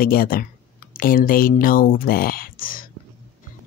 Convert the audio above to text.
Together. And they know that.